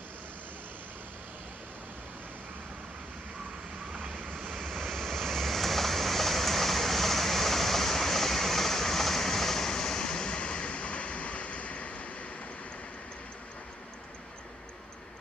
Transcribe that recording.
(no speech)